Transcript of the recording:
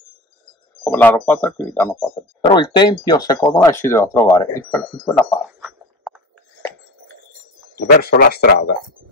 Come l'hanno fatta qui, l'hanno fatta lì. Però il tempio, secondo me, si doveva trovare in quella parte, verso la strada.